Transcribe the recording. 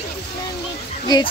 Geç.